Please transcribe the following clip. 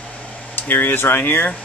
Here he is right here.